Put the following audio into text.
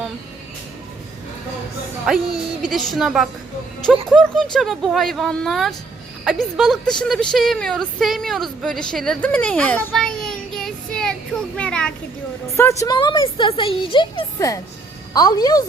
Ay bir de şuna bak. Çok korkunç ama bu hayvanlar. Ay biz balık dışında bir şey yemiyoruz. Sevmiyoruz böyle şeyleri, değil mi Nehir? Ama ben yengeci çok merak ediyorum. Saçmalama, istersen yiyecek misin? Al ye o.